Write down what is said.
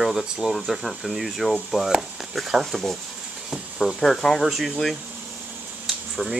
That's a little different than usual, but they're comfortable. For a pair of Converse usually, for me.